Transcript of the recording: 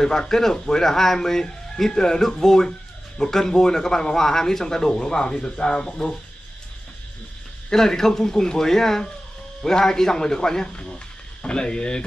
Và kết hợp với là 20 lít nước vôi, 1 cân vôi là các bạn vào hòa 20 lít xong ta đổ nó vào thì được ra bóc đô. Cái này thì không phun cùng với hai cái dòng này được các bạn nhé. Cái này.